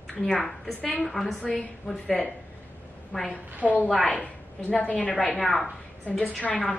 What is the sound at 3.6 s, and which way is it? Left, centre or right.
Speech, right.